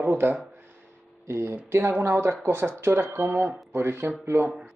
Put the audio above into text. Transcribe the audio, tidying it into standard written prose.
Ruta. Y tiene algunas otras cosas choras como, por ejemplo,